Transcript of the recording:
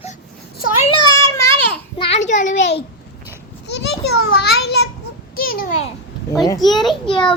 சொல்லுவார் மாதிரி நான் சொல்லுவேன். கிரிக்கு வாயில குத்திடுவேன். ஒரு கிரிக்கு.